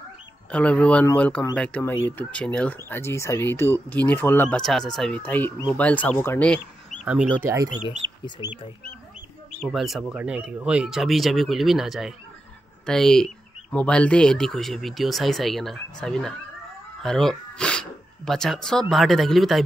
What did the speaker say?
Hello everyone, welcome back to my YouTube channel. Aji sabi, etu guinea fowl la bacha ase sabi, tai mobile sabo karne ami lote ahi thake. Ki sabi, tai mobile sabo karne ahi thake. Hoi, jabi jabi koile bi najai. Tai mobile te addict hoise, video sai sai kena, sabi na. Aro bacha sob bahar te thakile bi tai.